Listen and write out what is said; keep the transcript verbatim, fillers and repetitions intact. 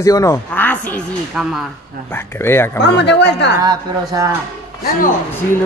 ¿Sí o no? Ah, sí, sí, cama. Para que vea, cama. Vamos de vuelta. Ah, pero o sea, sí, sí.